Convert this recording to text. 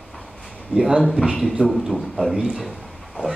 Į antpirštį tilptų avytė.